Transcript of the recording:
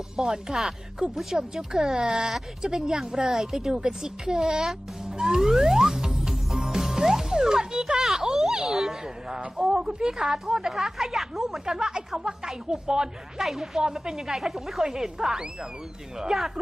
บอนค่ะ คุณผู้ชมเจ้าค่ะจะเป็นอย่างไรไปดูกันสิคะ สวัสดีค่ะโอ้ย ผมครับ โอ้คุณพี่ขาโทษนะคะใครอยากรู้เหมือนกันว่าไอ้คำว่าไก่หุบบอนไก่หุบบอนมันเป็นยังไงคะจุ๋มไม่เคยเห็นค่ะ ผมอยากรู้จริงๆเหรอ อยาก